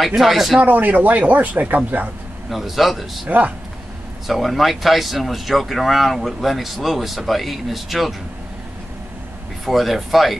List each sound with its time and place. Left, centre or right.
0.0 s speech: centre
0.6 s speech: right
2.5 s speech: centre
3.3 s speech: right
4.3 s speech: centre
9.7 s speech: centre